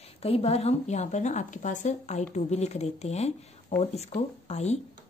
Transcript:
कई बार हम यहाँ पर ना आपके पास I2 भी लिख देते हैं और इसको आई।